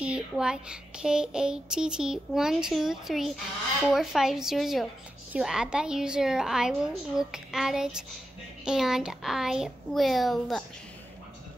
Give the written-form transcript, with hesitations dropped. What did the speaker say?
YKATT1234500. If you add that user, I will look at it and I will.